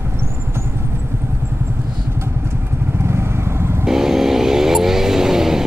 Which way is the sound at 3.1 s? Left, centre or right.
Right.